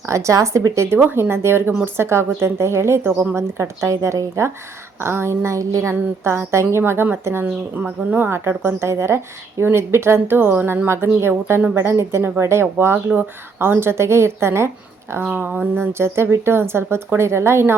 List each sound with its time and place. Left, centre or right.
0.0 s a woman's voice: right
0.9 s speech: right
7.4 s speech: centre
8.1 s speech: right
15.1 s speech: right